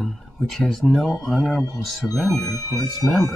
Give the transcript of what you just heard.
Which has no honorable surrender for its members.